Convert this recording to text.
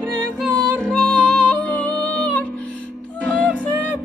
Хорош, там.